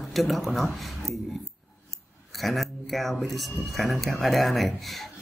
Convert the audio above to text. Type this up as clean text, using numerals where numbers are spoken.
Trước đó của nó thì khả năng cao BTC, khả năng cao ADA này.